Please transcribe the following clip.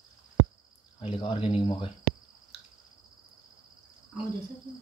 अहिलेको अर्ग्यानिक मकै। आउँदैछ।